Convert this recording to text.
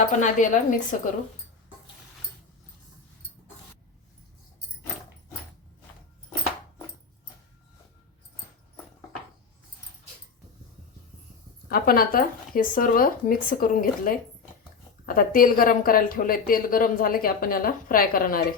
आपण आधी याला मिक्स करू. आपण आता हे सर्व मिक्स करून घेतलंय. आता तेल गरम करायला ठेवलंय. तेल गरम झालं की आपण याला फ्राय करणार आहे.